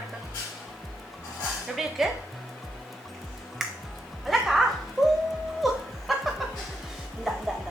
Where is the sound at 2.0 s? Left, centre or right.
Centre.